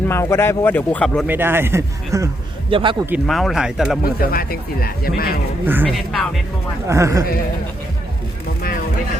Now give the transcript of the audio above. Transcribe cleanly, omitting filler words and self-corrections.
เมาก็ได้เพราะว่าเดี๋ยวกูขับรถไม่ได้ อย่าพากูกินเมาหลายแต่ละมือ จะว่าจังสิล่ะอย่าเมา ไม่เน้นเมาเน้นมวน เออบ่เมาได้ค่ะ